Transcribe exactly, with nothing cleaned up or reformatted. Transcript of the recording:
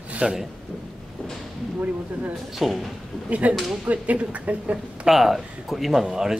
誰？森本さん。そう。いや、送ってるから。ああ、こ今のあれ。